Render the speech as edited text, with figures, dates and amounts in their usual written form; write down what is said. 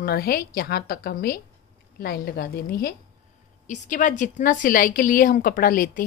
है यहाँ तक हमें लाइन लगा देनी है। इसके बाद जितना सिलाई के लिए हम कपड़ा लेते